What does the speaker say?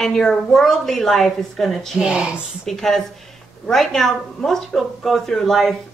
And your worldly life is going to change. Yes. Because right now, most people go through life.